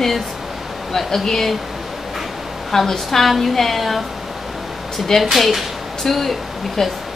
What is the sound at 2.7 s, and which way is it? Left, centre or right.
A woman's voice, centre.